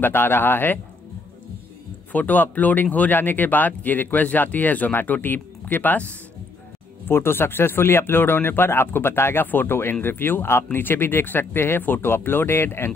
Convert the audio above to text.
बता रहा है। फोटो अपलोडिंग हो जाने के बाद ये रिक्वेस्ट जाती है ज़ोमैटो टीम के पास। Photo successfully upload होने पर आपको बताएगा photo in review. आप नीचे भी देख सकते हैं photo uploaded and.